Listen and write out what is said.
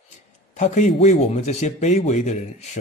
他可以为我们这些卑微的人舍。